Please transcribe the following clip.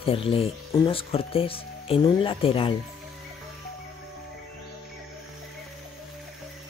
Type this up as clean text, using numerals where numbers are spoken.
Hacerle unos cortes en un lateral.